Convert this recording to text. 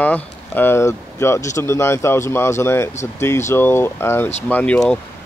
Got just under 9,000 miles on it. It's a diesel and it's manual.